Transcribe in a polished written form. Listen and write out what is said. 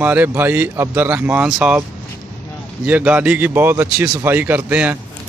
हमारे भाई अब्दुल रहमान साहब ये गाड़ी की बहुत अच्छी सफाई करते हैं।